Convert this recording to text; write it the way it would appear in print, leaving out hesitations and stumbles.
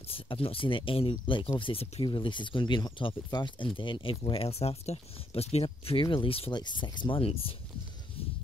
I've not seen it any, like, obviously it's a pre-release, it's going to be in Hot Topic first and then everywhere else after, but it's been a pre-release for like 6 months.